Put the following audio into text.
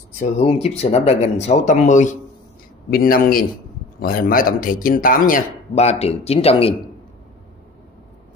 Sở hữu chip Snapdragon 680, pin 5000, ngoại hình máy tổng thể 98 nha, 3.900.000.